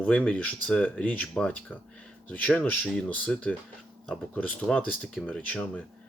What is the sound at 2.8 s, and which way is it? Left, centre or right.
Speech, centre.